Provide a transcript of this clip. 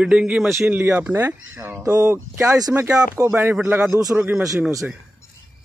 Weeding की machine ली आपने, तो क्या इसमें क्या आपको बेनिफिट लगा दूसरों की मशीनों से?